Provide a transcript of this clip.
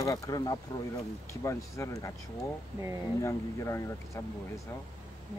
제가 그런 앞으로 이런 기반 시설을 갖추고 네. 음향기기랑 이렇게 전부 해서.